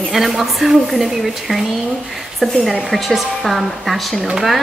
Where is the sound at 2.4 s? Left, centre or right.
Centre.